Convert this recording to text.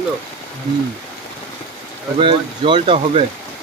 তবে জলটা হবে।